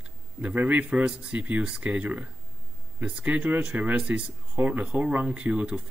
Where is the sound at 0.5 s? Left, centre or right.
Right.